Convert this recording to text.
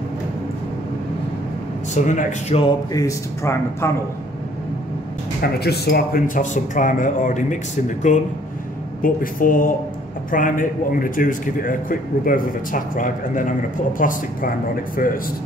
So the next job is to prime the panel. And I just so happen to have some primer already mixed in the gun, but before I prime it, what I'm going to do is give it a quick rub over with a tack rag, and then I'm going to put a plastic primer on it first.